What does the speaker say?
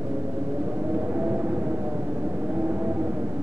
(no speech)